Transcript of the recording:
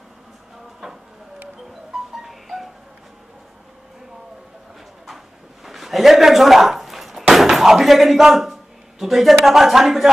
ले बैग झोला अभी लेके निकल, तू तो इज्जत कपाल छानी पे।